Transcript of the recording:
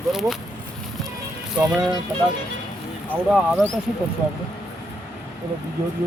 બરોબર. તો અમે કદાચ આવડા આવે તો શું કરશું આપણે? પેલો બીજો.